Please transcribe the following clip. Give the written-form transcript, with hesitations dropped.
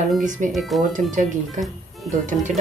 डालूंगी इसमें एक और चमचा घी का, 2 चमचे।